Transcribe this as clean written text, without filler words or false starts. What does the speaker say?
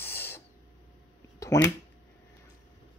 20.